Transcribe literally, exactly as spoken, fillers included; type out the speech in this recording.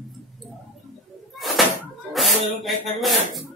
এরকম টাইট থাকবে।